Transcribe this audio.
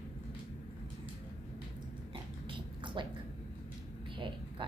Okay, click. Okay, got.